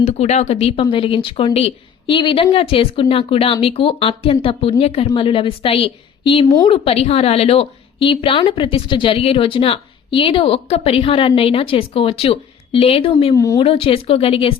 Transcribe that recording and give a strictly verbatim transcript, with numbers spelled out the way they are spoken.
కూడా ఒక దీపం వెలిగించుకోండి. ఈ విధంగా చేసుకున్నా కూడా మీకు అత్యంత పుణ్యకర్మలు లభిస్తాయి. ఈ మూడు పరిహారాలలో ఈ ప్రాణ ప్రతిష్ఠ జరిగే రోజున ఏదో ఒక్క పరిహారాన్నైనా చేసుకోవచ్చు. లేదు, మేము మూడో చేసుకోగలిగే.